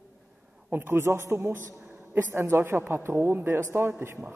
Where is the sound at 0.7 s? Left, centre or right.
Right.